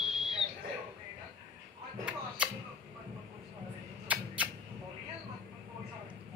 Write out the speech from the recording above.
മറ്റു ഭാഷകളിലും ഈ മഞ്ഞുമ്മൽ ബോയ്സ് വളരെയധികം ശ്രദ്ധ. റിയൽ മഞ്ഞുമ്മൽ ബോയ്സ് ആണ്.